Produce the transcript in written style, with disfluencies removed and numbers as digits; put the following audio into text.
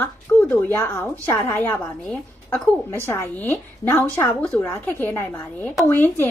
ကုသိုလ်ရအောင်ရှာထားရပါမယ်။အခုမရှာရင်နောင်ရှာဖို့ဆိုတာခက်ခဲနိုင်ပါတယ်။ဝန်းကျင်။